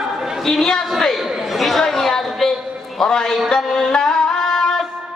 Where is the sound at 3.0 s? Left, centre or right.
Centre.